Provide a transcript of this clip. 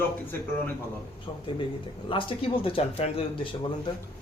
Job sector অনেক ভালো হবে। সব থেকে এগিয়ে থাকবেন। লাস্টে কি বলতে চান ফ্রেন্ডদের উদ্দেশ্যে বলেন তো?